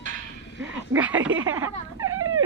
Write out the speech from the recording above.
गाड़ी।